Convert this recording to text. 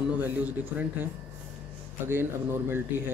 दोनों values different हैं, again abnormality है।